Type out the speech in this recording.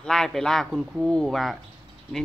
ไลน์ไปลาคุณครูว่า